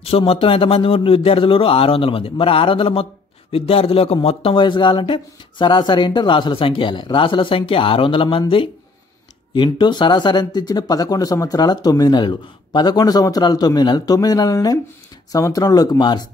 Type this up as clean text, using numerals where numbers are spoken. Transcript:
So మొత్తం ఎంతమంది విద్యార్థులు? 600 మంది. మరి 600 విద్యార్థుల యొక్క మొత్తం వయసు కావాలంటే సరాసరి ఇంటూ రాసుల సంఖ్య వేయాలి. రాసుల సంఖ్య 600 మంది ఇంటూ సరాసరి ఎంత ఇచ్చిన 11 సంవత్సరాల 9 నెలలు. 11 సంవత్సరాల 9 నెలలు, 9 నెలలని సంవత్సరంలోకి.